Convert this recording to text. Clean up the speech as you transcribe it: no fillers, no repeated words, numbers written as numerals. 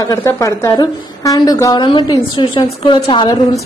జాగ్రత్త పడతారు. And government institutions కూడా చాలా రూల్స్.